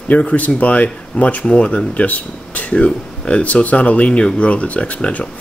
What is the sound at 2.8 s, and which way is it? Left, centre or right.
Speech, left.